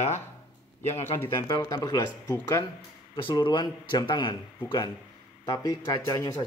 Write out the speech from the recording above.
yang akan ditempel tempered glass, bukan keseluruhan jam tangan, bukan, tapi kacanya saja.